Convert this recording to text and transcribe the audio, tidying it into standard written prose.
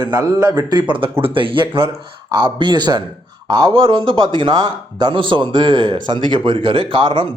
நல்ல வெற்றி படத்தை கொடுத்த இயக்குனர் அபிஷன் அவர் வந்து பார்த்தீங்கன்னா தனுஷை வந்து சந்திக்க போயிருக்காரு. காரணம்,